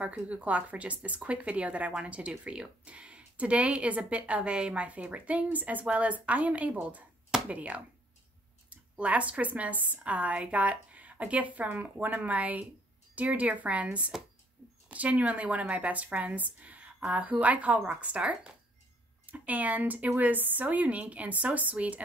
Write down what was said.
Our Cuckoo Clock for just this quick video that I wanted to do for you. Today is a bit of a my favorite things as well as I am abled video. Last Christmas, I got a gift from one of my dear, dear friends, genuinely one of my best friends, who I call Rockstar. And it was so unique and so sweet.